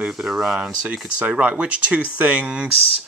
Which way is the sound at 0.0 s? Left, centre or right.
Centre.